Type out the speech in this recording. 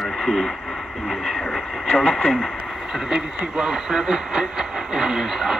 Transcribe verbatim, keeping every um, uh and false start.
English Heritage. You're listening to the B B C World Service. This is News Hour.